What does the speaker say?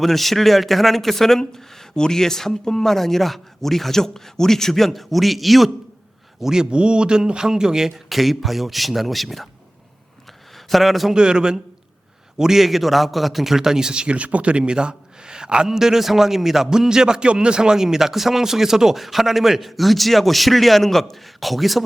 그분을 신뢰할 때 하나님께서는 우리의 삶뿐만 아니라 우리 가족, 우리 주변, 우리 이웃, 우리의 모든 환경에 개입하여 주신다는 것입니다. 사랑하는 성도 여러분, 우리에게도 라합과 같은 결단이 있으시기를 축복드립니다. 안 되는 상황입니다. 문제밖에 없는 상황입니다. 그 상황 속에서도 하나님을 의지하고 신뢰하는 것, 거기서.